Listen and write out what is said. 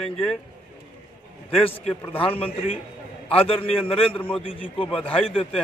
देश के प्रधानमंत्री आदरणीय नरेंद्र मोदी जी को बधाई देते।